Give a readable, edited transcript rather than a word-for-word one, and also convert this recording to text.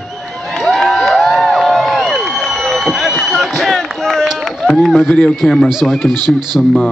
I need my video camera so I can shoot some